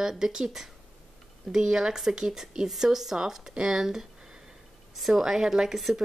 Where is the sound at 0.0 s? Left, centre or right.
Centre.